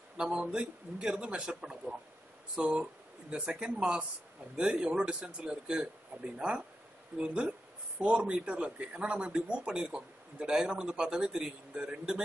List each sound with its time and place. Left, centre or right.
0.2 s speech: centre